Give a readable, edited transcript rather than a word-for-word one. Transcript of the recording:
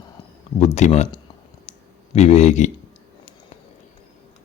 ബുദ്ധിമാൻ, വിവേകി.